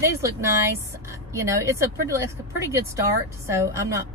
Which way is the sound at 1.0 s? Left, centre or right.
Centre.